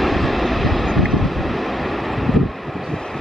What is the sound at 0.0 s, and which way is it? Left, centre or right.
Vehicle, centre.